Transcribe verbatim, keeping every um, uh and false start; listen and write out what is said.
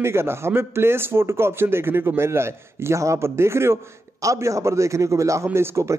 नहीं करना, हमें प्लेस फोटो का ऑप्शन देखने को मिल रहा है, यहाँ पर देख रहे हो। अब यहाँ पर देखने को मिला, हमने इसको ऊपर।